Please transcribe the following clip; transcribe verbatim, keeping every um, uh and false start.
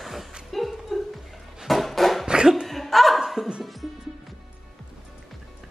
Ah.